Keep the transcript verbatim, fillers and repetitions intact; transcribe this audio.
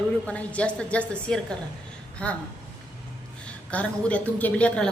Video का नाही जास्तीत जास्त शेअर करा. हां, कारण उद्या तुमच्या बी लेकराला.